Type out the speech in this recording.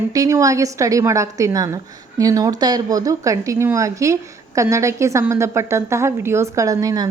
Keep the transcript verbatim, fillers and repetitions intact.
Continue ಆಗಿ study ಮಾಡಾಕ್ತೀನಿ ನಾನು. ನೀವು ನೋಡ್ತಾ ಇರ್ಬೋದು, ಕಂಟಿನ್ಯೂ ಆಗಿ ಕನ್ನಡಕ್ಕೆ ಸಂಬಂಧಪಟ್ಟಂತಹ ವಿಡಿಯೋಸ್ಗಳನ್ನೇ ನಾನು.